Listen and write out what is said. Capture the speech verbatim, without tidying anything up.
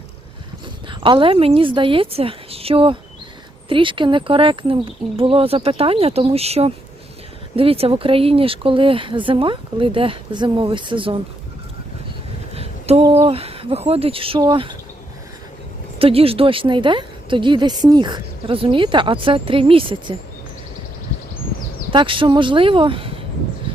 Але мені здається, що трішки некоректним було запитання, тому що, дивіться, в Україні ж коли зима, коли йде зимовий сезон, то виходить, що тоді ж дощ не йде, тоді йде сніг, розумієте? А це три місяці. Так що, можливо,